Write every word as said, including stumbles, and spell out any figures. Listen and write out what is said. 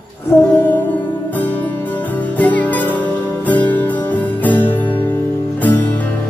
(no speech)